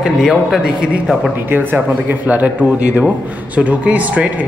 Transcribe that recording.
লেআউটটা দেখিয়ে দিই, তারপর ডিটেলসে আপনাদেরকে ফ্ল্যাটের ট্যুর দিয়ে দেবো। সো ঢুকেই স্ট্রেট।